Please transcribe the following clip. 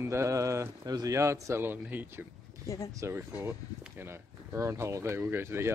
And there was a yard sale on in Heacham. Yeah. So we thought, you know, we're on holiday, we'll go to the